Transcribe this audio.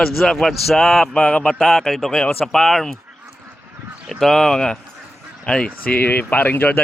What's up, what's up, mga kabatak? Dito kayo sa farm. Ito mga, ay, si paring Jordan.